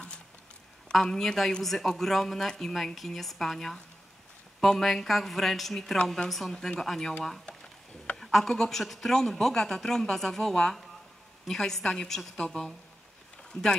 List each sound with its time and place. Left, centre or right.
0.9 s a man's voice: centre
8.2 s a man's voice: centre